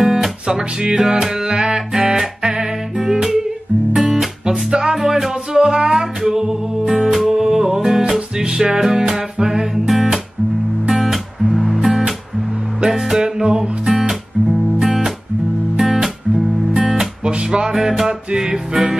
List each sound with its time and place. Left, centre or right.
0.0 s music: centre
4.9 s music: centre
5.6 s music: right
10.9 s music: centre
12.8 s music: centre
13.8 s music: centre
17.2 s music: right